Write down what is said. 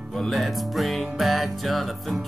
Well, let's bring back Jonathan.